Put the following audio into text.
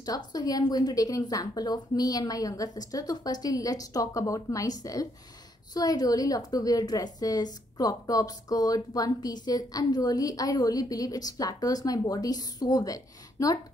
Stuff. So here I'm going to take an example of me and my younger sister. So firstly, let's talk about myself. So I really love to wear dresses, crop tops, skirt, one pieces, and really I really believe it flatters my body so well. Not